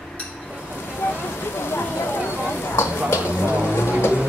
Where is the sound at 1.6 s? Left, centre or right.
Left.